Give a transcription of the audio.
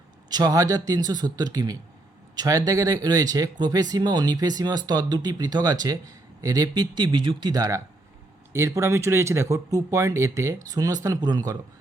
6370 কিমি। ছয়ের দাগে রয়েছে ক্রোফেসীমা ও নিফেসীমা স্তর দুটি পৃথক আছে রেপিত্তি বিযুক্তি দ্বারা। এরপর আমি চলে যাচ্ছি দেখো 2.এতে শূন্যস্থান পূরণ করো।